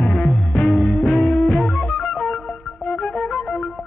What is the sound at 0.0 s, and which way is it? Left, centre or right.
Music, left.